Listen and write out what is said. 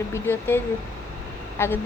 ভিডিওতে আগে।